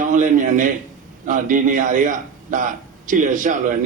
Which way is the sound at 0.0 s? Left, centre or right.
Right.